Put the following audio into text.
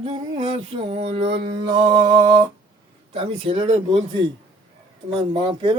রাসূলুল্লাহ। তা আমি ছেলেটা বলছি, তোমার বাপের।